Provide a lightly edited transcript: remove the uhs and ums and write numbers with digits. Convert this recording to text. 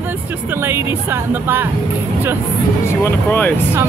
There's just a lady sat in the back, just... She won a prize.